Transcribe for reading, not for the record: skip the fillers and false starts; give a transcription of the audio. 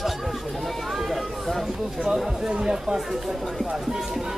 Положение опасный.